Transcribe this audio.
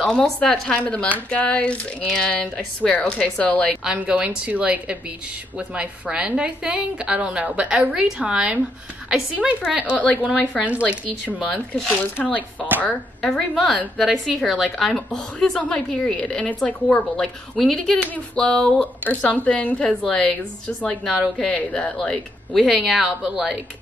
Almost that time of the month, guys, and I swear, okay, so like I'm going to like a beach with my friend, I think. I don't know, but every time I see my friend, like one of my friends, like each month, because she lives kind of like far, every month that I see her, like I'm always on my period, and it's like horrible. Like we need to get a new flow or something, because like it's just like not okay that like we hang out, but like